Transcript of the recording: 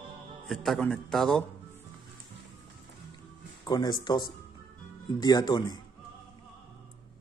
Está conectado con estos diatones.